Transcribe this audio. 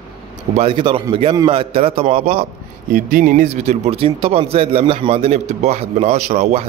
وبعد كده أروح مجمع الثلاثة مع بعض يديني نسبه البروتين، طبعا زائد الأملاح المعدنية بتبقى 1 من 10 أو 1.